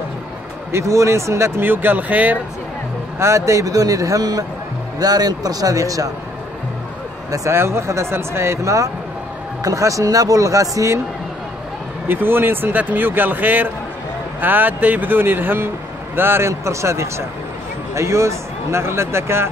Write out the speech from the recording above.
I twuni-nsen la temyugga lxir, adday bdun i lhemm, dari n ṭṭerca d ixca. Ad as-ɛawdex, ad as-alsex ay aytma. Qqnex-ac nnabu lɣasin, i twuni-nsen da temyugga lxir, adday bdun i lhemm, dari n ṭṭerca d ixca. Ayyuz, nna ɣer la ddaka.